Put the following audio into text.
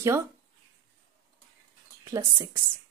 Here plus 6.